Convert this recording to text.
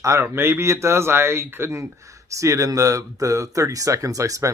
I don't, maybe it does. I couldn't see it in the 30 seconds I spent.